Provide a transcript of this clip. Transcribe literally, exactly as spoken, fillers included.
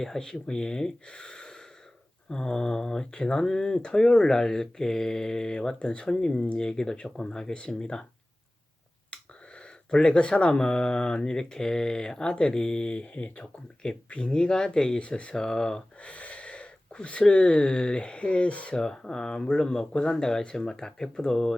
하시고요. 어, 지난 토요일 날 이렇게 왔던 손님 얘기도 조금 하겠습니다. 본래 그 사람은 이렇게 아들이 조금 이렇게 빙의가 돼 있어서 굿을 해서, 어, 물론 뭐 굿한 데가 있으면 다 백 퍼센트.